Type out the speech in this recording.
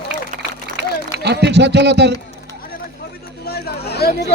আর্থিক সচ্ছলতার।